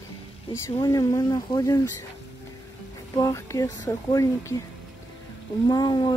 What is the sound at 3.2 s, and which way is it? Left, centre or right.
Speech, centre.